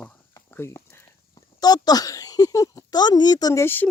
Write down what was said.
거기 또 니 또 내.